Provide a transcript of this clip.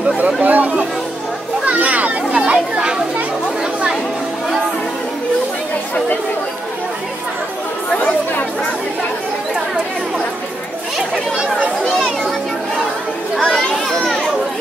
Dá trabalho. Nada, trabalho.